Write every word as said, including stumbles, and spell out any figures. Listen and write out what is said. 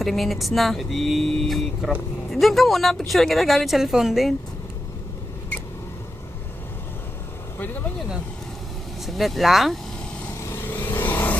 Three minutes na. E di crop mo. Doon ka muna, picture kita gamit cellphone din. Pwede naman yun ah. Saglit lang.